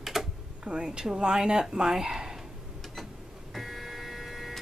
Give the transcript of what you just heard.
Going to line up my